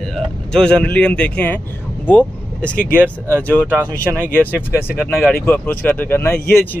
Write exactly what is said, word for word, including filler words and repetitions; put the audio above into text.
जो जनरली हम देखे हैं वो इसकी गियर जो ट्रांसमिशन है, गियर शिफ्ट कैसे करना है, गाड़ी को अप्रोच करना है, ये चीज़।